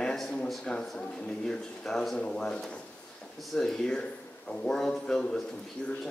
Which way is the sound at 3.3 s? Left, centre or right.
Centre.